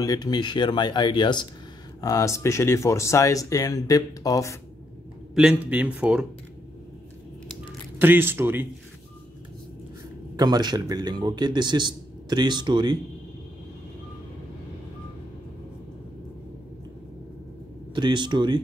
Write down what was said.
Let me share my ideas, especially for size and depth of plinth beam for 3-story commercial building. Okay, this is 3-story.